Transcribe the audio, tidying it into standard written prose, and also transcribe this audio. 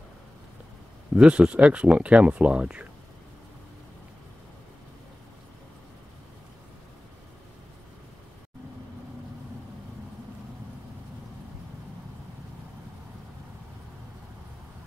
This is excellent camouflage.